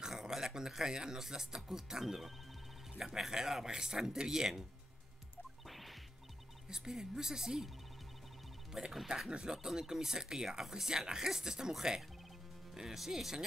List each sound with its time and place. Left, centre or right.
0.0 s a man's voice: centre
5.7 s music: centre
6.7 s a man's voice: centre
8.7 s a man's voice: centre
9.3 s a man's voice: centre
12.7 s a man's voice: centre